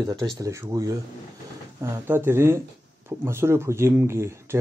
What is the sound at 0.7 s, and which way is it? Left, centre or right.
Speech, right.